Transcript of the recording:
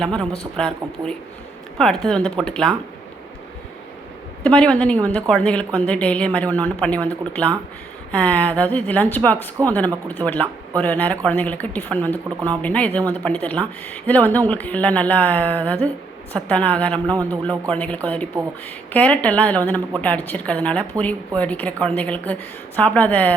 இல்லாமல் ரொம்ப சூப்பராக இருக்கும் பூரி. இப்போ அடுத்தது வந்து போட்டுக்கலாம். இது மாதிரி வந்து நீங்கள் வந்து குழந்தைகளுக்கு வந்து டெய்லி மாதிரி ஒன்று ஒன்று பண்ணி வந்து கொடுக்கலாம். அதாவது இது லஞ்ச் பாக்ஸுக்கும் வந்து நம்ம கொடுத்து விடலாம். ஒரு நேரம் குழந்தைங்களுக்கு டிஃபன் வந்து கொடுக்கணும் அப்படின்னா இதுவும் வந்து பண்ணி தரலாம். இதில் வந்து உங்களுக்கு எல்லாம் நல்லா, அதாவது சத்தான ஆகாரம்லாம் வந்து உள்ள குழந்தைங்களுக்கு வந்து போகும். கேரட்டெல்லாம் அதில் வந்து நம்ம போட்டு அடிச்சிருக்கிறதுனால பூரி அடிக்கிற குழந்தைகளுக்கு சாப்பிடாத.